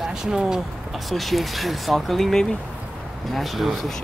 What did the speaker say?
National Association Soccer League, maybe? National Association.